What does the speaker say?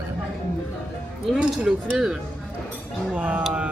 Nung chulu free. Wow.